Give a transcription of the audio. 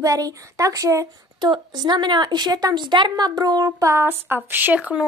Takže to znamená, že je tam zdarma Brawl Pass a všechno.